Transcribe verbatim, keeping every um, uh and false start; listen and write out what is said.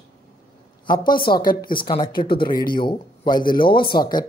Upper socket is connected to the radio, while the lower socket